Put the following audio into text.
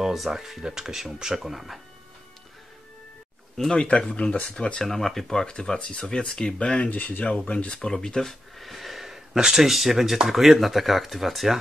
Za chwileczkę się przekonamy. No i tak wygląda sytuacja na mapie po aktywacji sowieckiej. Będzie się działo, będzie sporo bitew. Na szczęście będzie tylko jedna taka aktywacja.